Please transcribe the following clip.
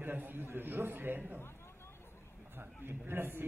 La fille de Jocelyne, une placée.